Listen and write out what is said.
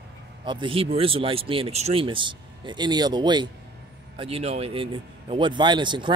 of the Hebrew Israelites being extremists in any other way, you know, and what violence and crime.